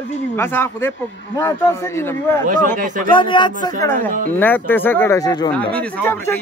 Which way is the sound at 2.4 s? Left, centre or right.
Right.